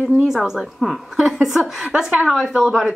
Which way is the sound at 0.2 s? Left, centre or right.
Centre.